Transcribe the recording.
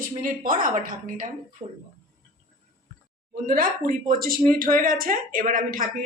Minute পর আবার ঢাকনিটা আমি খুলব। বন্ধুরা, 20-25 মিনিট হয়ে গেছে। এবার আমি ঢাকনি।